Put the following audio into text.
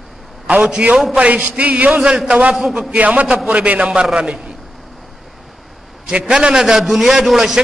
او چې یو فرشتي یو ځل طواف وکړ، قیامت پورې به نمبر را نشي. چې کله نه دا دنیا جوړه شوې.